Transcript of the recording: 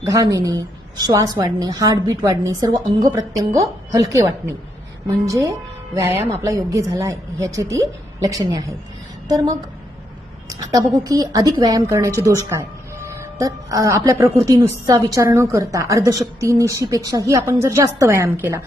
घाम येणे, श्वास वाढणे, हार्टबीट वाढणे, सर्व अंग प्रत्यंग हलके वाटणे, म्हणजे व्यायाम आपला योग्य झाला आहे ह्याची ती लक्षणे आहेत. तर मग आता बघू की अधिक व्यायाम करण्याचे दोष काय. तर आपल्या प्रकृतीनुसार विचार न करता अर्धशक्तीनिशीपेक्षाही आपण जर जास्त व्यायाम केला.